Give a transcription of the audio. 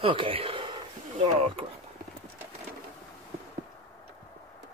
Okay. Oh, crap.